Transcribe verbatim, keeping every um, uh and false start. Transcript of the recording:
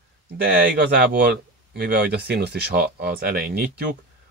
De igazából, mivel hogy a színuszt is, ha az elején nyitjuk,